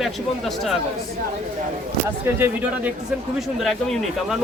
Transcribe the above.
150 টাকা গজ। আজকে যে ভিডিওটা দেখতেছেন খুবই সুন্দর, একদম ইউনিক। আমরা।